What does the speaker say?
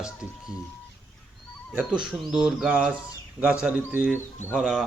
গাছটি কি? এত সুন্দর গাছ গাছালিতে ভরা।